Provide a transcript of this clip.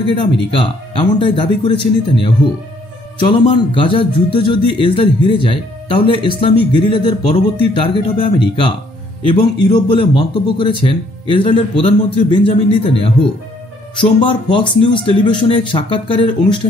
Target America, এমনটাই দাবি করেছে নেতানিয়াহু। চলমান গাজা যুদ্ধ যদি ইসরায়েল হেরে যায় তাহলে ইসলামী গেরিলাদের পরবর্তী টার্গেট হবে আমেরিকা এবং ইউরোপ বলে মন্তব্য করেছেন ইসরায়েলের প্রধানমন্ত্রী বেঞ্জামিন নেতানিয়াহু। সোমবার ফক্স নিউজ টেলিভিশনে এক সাক্ষাৎকারের অনুষ্ঠানে।